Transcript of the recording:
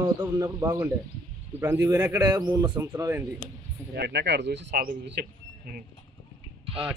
ఉన్నప్పుడు బాగుండే, ఇప్పుడు అంది పోయినాకడే 3 సంవత్సరాలు అయింది. పెట్టినాక అక్కడ చూసి సాధువు చూసి చెప్పు.